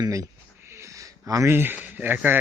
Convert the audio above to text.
নেই। আমি একা।